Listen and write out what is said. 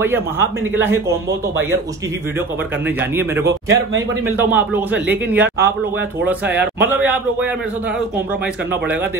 भैया वहां पे निकला है कॉम्बो, तो भाई यार उसकी ही वीडियो कवर करने जानी है मेरे को। खैर वहीं पर ही मिलता हूँ मैं आप लोगों से, लेकिन यार आप लोगों यार थोड़ा सा यार मतलब आप लोगों यार मेरे साथ थोड़ा कॉम्प्रोमाइज करना पड़ेगा।